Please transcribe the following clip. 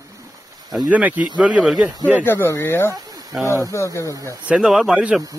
Yani demek ki bölge bölge. Bölge bölge ya. Ha. Bölge bölge. Sende var mı ayrıca?